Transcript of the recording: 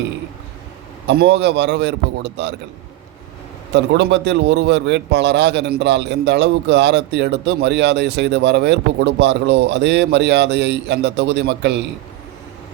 அமோக வரவேற்பு கொடுத்தார்கள். தன் குடும்பத்தில் ஒருவர் வேட்பாளராக நின்றால் எந்த அளவுக்கு ஆரத்தி எடுத்து மரியாதை செய்து வரவேற்பு கொடுப்பார்களோ அதே மரியாதையை அந்த தொகுதி மக்கள்.